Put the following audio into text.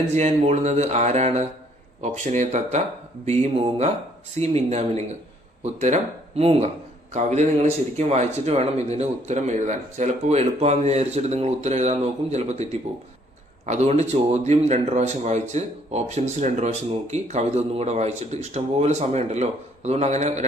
ചെയ്യാൻ മൂളുന്നത് ആരാണ്? Option A തത്ത, ബി മൂങ്ങ, സി മിന്നാമിനുങ്ങ്. ഉത്തരം മൂങ്ങ. കവിത നിങ്ങൾ ശരിക്കും വായിച്ചിട്ട് വേണം ഇതിന് ഉത്തരം എഴുതാൻ. ചിലപ്പോൾ എളുപ്പമാണെന്ന് വിചാരിച്ചിട്ട് നിങ്ങൾ ഉത്തരം എഴുതാൻ നോക്കും, ചിലപ്പോൾ തെറ്റിപ്പോവും. അതുകൊണ്ട് ചോദ്യം രണ്ട് പ്രാവശ്യം വായിച്ച് ഓപ്ഷൻസ് രണ്ട് പ്രാവശ്യം നോക്കി കവിത ഒന്നും കൂടെ വായിച്ചിട്ട് ഇഷ്ടംപോലെ സമയമുണ്ടല്ലോ, അതുകൊണ്ട് അങ്ങനെ.